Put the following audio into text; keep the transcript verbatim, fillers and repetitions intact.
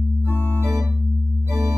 (no speech)